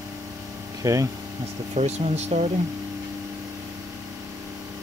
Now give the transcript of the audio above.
Okay, that's the first one starting.